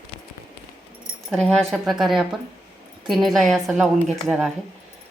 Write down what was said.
तर ह्या अशा प्रकारे आपण तिन्हीलाही असं लावून घेतलेलं आहे.